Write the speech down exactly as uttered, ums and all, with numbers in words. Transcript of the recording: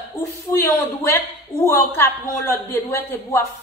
Ou fouye yon dwèt, ou wè ou ka pran yon lòt de dwèt epi w ap.